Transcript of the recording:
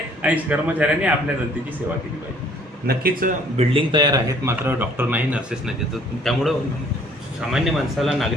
आणि कर्मचाऱ्यांनी आपल्या जनतेची सेवा केली पाहिजे. नक्कीच बिल्डिंग तयार आहेत, मात्र डॉक्टर नाही, नर्सेस नाही, तर त्यामुळं सामान्य माणसाला, नागरिक.